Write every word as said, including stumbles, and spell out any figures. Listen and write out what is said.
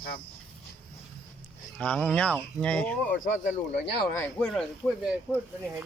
ครับ หางเงาไง โอ้ซอสจะหลุดเหรอเง่าให้คุยหน่อยคุยไปคุยไปนี่ให้